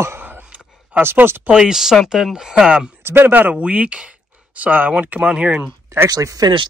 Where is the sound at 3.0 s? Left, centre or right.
Right.